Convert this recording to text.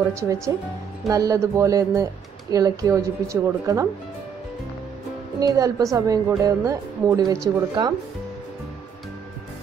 കുറച്ച് വെച്ച് നല്ലതുപോലെ ഒന്ന് ഇളക്കി യോജിപ്പിച്ച് കൊടുക്കണം. ഇനി ഇത് അല്പസമയം കൂടെ ഒന്ന് മൂടി വെച്ച് കൊടുക്കാം.